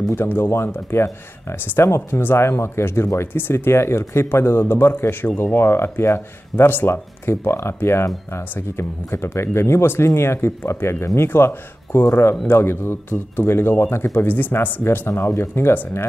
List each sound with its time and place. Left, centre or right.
0.1 s speech: left